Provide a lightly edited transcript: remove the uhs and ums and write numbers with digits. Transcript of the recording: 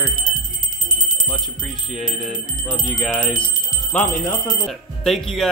Much appreciated. Love you guys. Mom, enough of the... Thank you guys.